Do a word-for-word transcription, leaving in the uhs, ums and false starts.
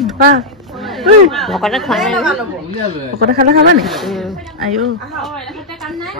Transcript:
ভকতে খোৱা নাই। ভকতে খালে খাবা নি? আয়ো।